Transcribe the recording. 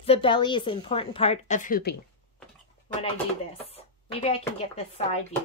The belly is an important part of hooping when I do this. Maybe I can get the side view.